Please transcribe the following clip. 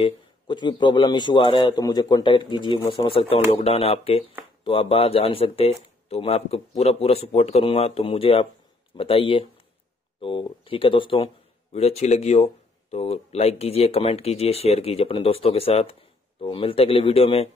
कुछ भी problem issue आ रहा है तो मुझे कॉन्टैक्ट कीजिए। मैं समझ सकता हूँ लॉकडाउन है आपके, तो आप बाहर जा नहीं सकते, तो मैं आपको पूरा पूरा सपोर्ट करूँगा, तो मुझे आप बताइए। तो ठीक है दोस्तों, वीडियो अच्छी लगी हो तो लाइक कीजिए, कमेंट कीजिए, शेयर कीजिए अपने दोस्तों के साथ। तो मिलते हैं अगले वीडियो में।